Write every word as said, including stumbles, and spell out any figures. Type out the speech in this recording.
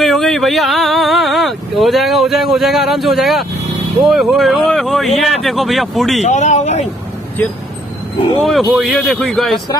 हो गई भैया, हाँ हाँ हाँ हाँ हो जाएगा हो जाएगा हो जाएगा, आराम से हो जाएगा। ओए होए ओए होए, ये देखो भैया फूडी चौदह हो गई। ओए हो, ये देखो गाइस।